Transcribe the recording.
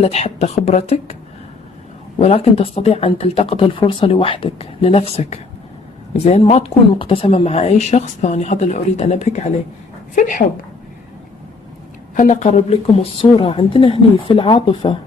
حتى خبرتك، ولكن تستطيع أن تلتقط الفرصة لوحدك لنفسك. زين، ما تكون مقتسمة مع أي شخص ثاني. هذا اللي أريد أنبهك عليه في الحب. خليني أقرب لكم الصورة. عندنا هني في العاطفة.